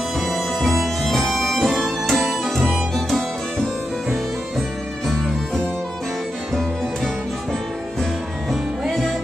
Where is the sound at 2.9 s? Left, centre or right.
Centre.